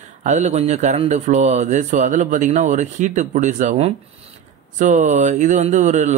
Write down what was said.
அதில் கொஞ்சம் current flow ஆகுது. ஸோ அதில் பார்த்தீங்கன்னா ஒரு ஹீட்டு ப்ரொடியூஸ் ஆகும். ஸோ இது வந்து ஒரு